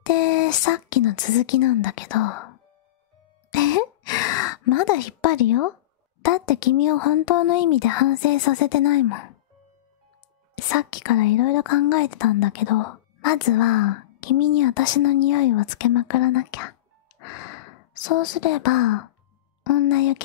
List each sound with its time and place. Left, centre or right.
0.0 s speech: left
3.5 s a sound: left
6.2 s a woman's voice: left
10.5 s a woman's voice: left